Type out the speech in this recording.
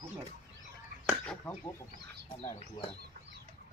กกสองกก ทำได้ดอกถั่วนะ